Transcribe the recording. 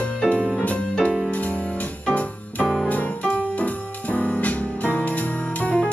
(no speech)